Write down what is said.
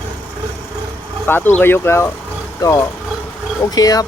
ฝาตู้ก็ยกแล้ว ก็ โอเคครับ